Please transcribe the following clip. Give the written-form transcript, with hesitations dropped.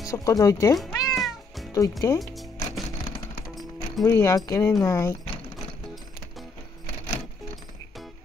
そこどいて。どいて。無理、開けれない。